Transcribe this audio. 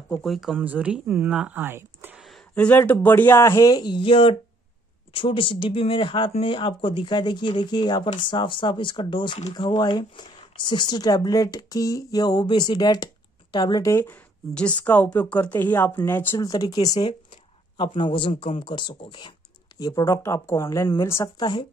आपको कोई कमजोरी ना आए। रिजल्ट बढ़िया है। यह छोटी सी डिब्बी मेरे हाथ में आपको दिखाई, देखिए देखिए यहाँ पर साफ साफ इसका डोज लिखा हुआ है। 60 टैबलेट की यह ओबेसिडेट टैबलेट है, जिसका उपयोग करते ही आप नेचुरल तरीके से अपना वजन कम कर सकोगे। ये प्रोडक्ट आपको ऑनलाइन मिल सकता है।